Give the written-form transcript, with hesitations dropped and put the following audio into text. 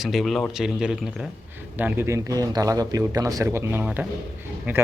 టేబుల్లో ఒకటి చేయడం జరుగుతుంది ఇక్కడ. దానికి దీనికి ఇంకా అలాగా ప్లైవుడ్ అనేది సరిపోతుంది అనమాట. ఇంకా.